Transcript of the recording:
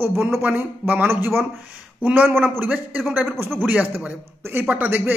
ও বন্যপ্রাণী বা মানব জীবন, উন্নয়ন বনাম পরিবেশ, এরকম টাইপের প্রশ্ন ঘুরিয়ে আসতে পারে। তো এই পার্টটা দেখবে।